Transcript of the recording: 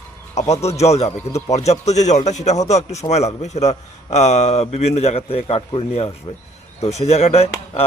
আপাতত জল যাবে, কিন্তু পর্যাপ্ত যে জলটা সেটা হয়তো একটু সময় লাগবে, সেটা বিভিন্ন জায়গা থেকে কাট করে নিয়ে আসবে। তো সে জায়গাটায়।